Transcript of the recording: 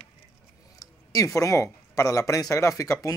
Informó para la prensa gráfica.